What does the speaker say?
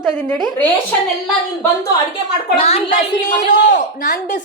ಇದೀನಿ daddy. Ration ಎಲ್ಲ ನೀನ್ ಬಂದು ಅಡ್ಗೆ ನಾನ್ ಮಾಡ್ಕೊಳ್ಳೋದಿಲ್ಲ ಇಲ್ಲಿ ಬಿಸಿನೀರು ಮನೇಲಿ. ನಾನ್.